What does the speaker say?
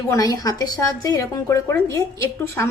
না, এই হাতের সাহায্যে এরকম করে করে দিয়ে একটু।